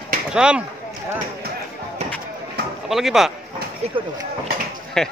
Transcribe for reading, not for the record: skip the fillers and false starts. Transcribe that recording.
Pak Sam. Apa lagi, Pak? Ikut dong.